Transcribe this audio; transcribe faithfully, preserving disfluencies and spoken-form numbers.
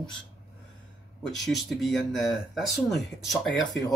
Which used to be in the, that's the only sort of earthy.